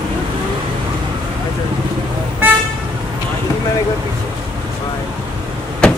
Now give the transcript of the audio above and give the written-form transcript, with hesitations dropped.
Bye sir. Ma'am एक बार पीछे। Bye.